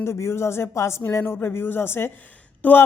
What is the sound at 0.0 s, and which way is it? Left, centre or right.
A man's voice, left.